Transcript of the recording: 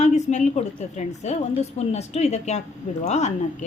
Smell ಕೊಡುತ್ತೆ friends. ಒಂದು ಸ್ಪೂನ್ನಷ್ಟು ಇದಕ್ಕೆ ಹಾಕಿಬಿಡುವ ಅನ್ನಕ್ಕೆ.